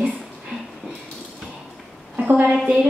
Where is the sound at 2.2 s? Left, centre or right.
Right.